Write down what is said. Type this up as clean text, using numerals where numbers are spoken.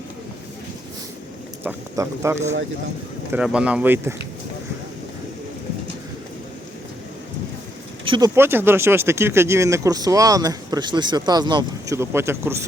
Так. Треба нам вийти. Чудо потяг, до речі, бачите, кілька днів він не курсував, не прийшли свята, знов чудо потяг курсує.